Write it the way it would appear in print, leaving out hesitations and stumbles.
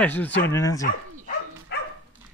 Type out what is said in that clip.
Istituzione, Nancy.